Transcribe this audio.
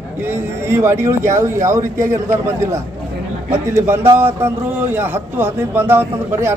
ಈ ವಾಡಿಗಳಿಗೆ ಯಾವ ಯಾವ ರೀತಿಯಾಗಿ ಅನುದಾನ ಬಂದಿಲ್ಲ. ಮತ್ತು ಇಲ್ಲಿ ಬಂದಾವ ಅಂತಂದ್ರು 10-15 ಬಂದಾವ ಅಂತಂದ್ರೆ ಬರೀ.